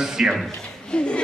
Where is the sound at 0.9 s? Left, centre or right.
Left.